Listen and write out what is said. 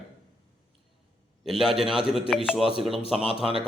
എല്ലാ ജനാധിപത്യ വിശ്വാസികളും സമാധാന.